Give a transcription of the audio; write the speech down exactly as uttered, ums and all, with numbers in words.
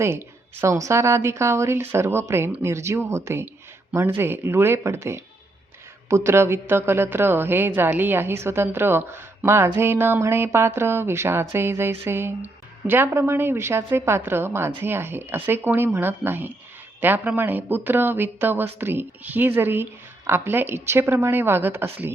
संसारादिकावरील सर्व प्रेम निर्जीव होते, म्हणजे लुळे पडते. पुत्र वित्त कलत्र हे जालियाही स्वतंत्र, माझे न म्हणे पात्र विषाचे जैसे. ज्याप्रमाणे विषाचे पात्र माझे आहे असे कोणी म्हणत नाही, त्याप्रमाणे पुत्र, वित्त व स्त्री ही जरी आपल्या इच्छेप्रमाणे वागत असली.